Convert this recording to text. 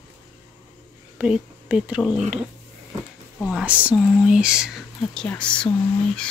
Petroleiro. Ó, ações. Aqui ações.